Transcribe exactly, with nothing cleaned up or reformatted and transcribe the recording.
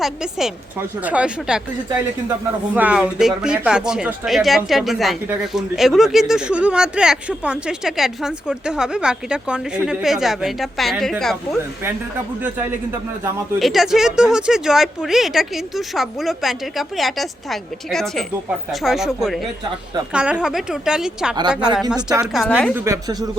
থাকবে সেম ছয়শো টাকা। ছয়শো টাকা। চাইলে কিন্তু আপনারা হোম ডেলিভারি নিতে পারবেন। দেখতেই পাচ্ছেন, এটা একটা ডিজাইন। এগুলো কিন্তু শুধুমাত্র একশো পঞ্চাশ টাকা অ্যাডভান্স করতে হবে, বাকিটা কন্ডিশনে পেয়ে যাবেন। এটা প্যান্টের কাপড়, প্যান্টের কাপড় দিয়ে চাইলে কিন্তু আপনারা জামা তৈরি। এটা যেহেতু হচ্ছে জয়পুরি, এটা কিন্তু সবগুলো প্যান্টের কাপড় অ্যাটাচ থাকবে, ঠিক আছে? ছয়শো করে। কালার হবে টোটালি চারটা colour, mustard colour. কিন্তু ব্যবসা শুরু।